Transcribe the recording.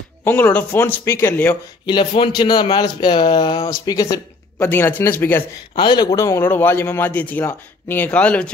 உங்களோட ஃபோன் ஸ்பீக்கர்லேயோ இல்லை ஃபோன் சின்னதாக மேலே ஸ்பீக்கர்ஸ் பார்த்தீங்களா, சின்ன ஸ்பீக்கர்ஸ், அதில் கூட உங்களோட வால்யூமை மாற்றி வச்சுக்கலாம். நீங்கள் காதில் வச்சு.